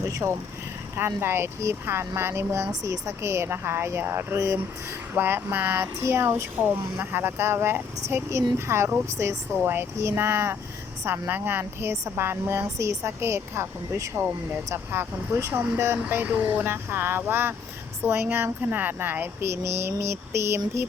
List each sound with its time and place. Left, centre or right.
0.1 s a woman's voice: right
2.8 s a woman's voice: right
4.4 s speech: right
5.1 s a woman's voice: right